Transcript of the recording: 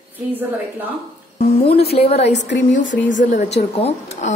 ஃப்ரீசர்ல வைக்கலாம். 3 ஃப்ளேவர் ஐஸ்கிரீமையும் ஃப்ரீசர்ல வச்சிருக்கோம்.